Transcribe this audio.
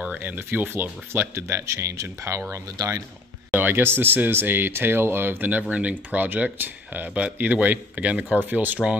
And the fuel flow reflected that change in power on the dyno. So I guess this is a tale of the never-ending project, but either way, again, the car feels strong.